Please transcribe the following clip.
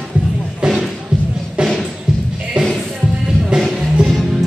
Esto está bueno para bailar.